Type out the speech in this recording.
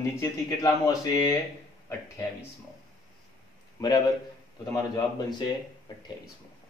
નીચેથી કેટલામો હશે? 28મો. બરાબર? તો તમારો જવાબ બનશે 28મો.